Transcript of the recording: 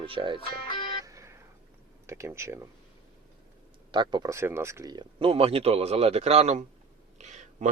Включається таким чином. Так попросив нас клієнт. Ну, магнітола з LED-екраном.